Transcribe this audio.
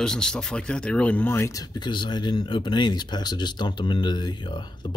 And stuff like that. They really might, because I didn't open any of these packs. I just dumped them into the